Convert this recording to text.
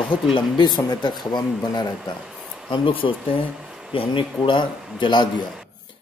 बहुत लंबे समय तक हवा में बना रहता है। हम लोग सोचते हैं कि हमने कूड़ा जला दिया।